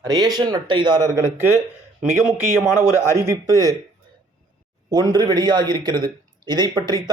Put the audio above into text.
Ration அட்டைதாரர்களுக்கு மிக முக்கியமான ஒரு அறிவிப்பு ஒன்று வெளியாகியிருக்கிறது. இதை பற்றி.